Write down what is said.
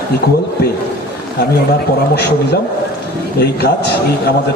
Equal pay. আমি ওনার পরামর্শ নিলাম। এই কাজ এই আমাদের।